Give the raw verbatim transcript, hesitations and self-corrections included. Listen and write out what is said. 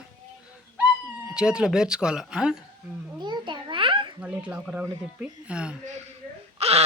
చేతిలో బేర్చుకోవాలా? ఆ? మళ్ళీ ఇట్లా ఒక రౌండ్ తిప్పి. ఆ.